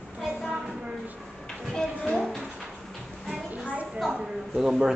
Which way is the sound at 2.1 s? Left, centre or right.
Centre.